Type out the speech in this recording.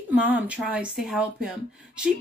Mom tries to help him. She